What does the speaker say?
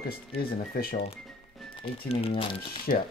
Locust is an official 1889 ship.